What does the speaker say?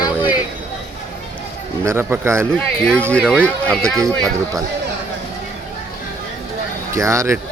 25. మిరపకాయలు కేజీ 20, అర్ధ కేజీ 10 రూపాయలు. క్యారెట్.